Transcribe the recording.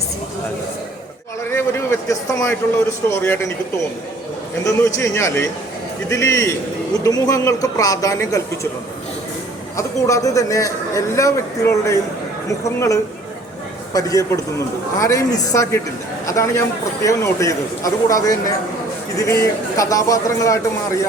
വളരെ ഒരു വ്യത്യസ്തമായിട്ടുള്ള ഒരു സ്റ്റോറിയായിട്ട് എനിക്ക് തോന്നുന്നു. എന്തെന്ന് വെച്ച് കഴിഞ്ഞാൽ ഇതിൽ ഈ പുതുമുഖങ്ങൾക്ക് പ്രാധാന്യം കൽപ്പിച്ചിട്ടുണ്ട്. അതുകൂടാതെ തന്നെ എല്ലാ വ്യക്തികളുടെയും മുഖങ്ങൾ പരിചയപ്പെടുത്തുന്നുണ്ട്. ആരെയും മിസ്സാക്കിയിട്ടില്ല. അതാണ് ഞാൻ പ്രത്യേകം നോട്ട് ചെയ്തത്. അതുകൂടാതെ തന്നെ ഇതിൽ ഈ കഥാപാത്രങ്ങളായിട്ട് മാറിയ.